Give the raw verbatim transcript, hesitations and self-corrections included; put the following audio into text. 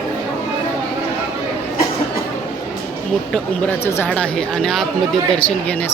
मोठं उंबराचं झाड आहे आणि आतमध्ये दर्शन घेण्यास.